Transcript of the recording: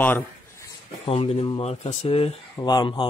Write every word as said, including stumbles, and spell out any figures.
Warm. Kombinin markası Warm.